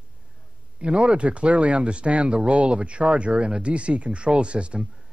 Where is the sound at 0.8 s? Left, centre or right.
Right.